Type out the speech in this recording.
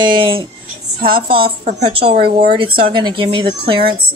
Half off perpetual reward. It's not going to give me the clearance.